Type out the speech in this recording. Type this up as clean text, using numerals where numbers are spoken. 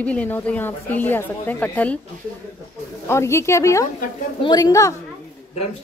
भी लेना हो तो यहाँ फ्रीली आ सकते हैं। कटहल। और ये क्या भैया? मोरिंगा।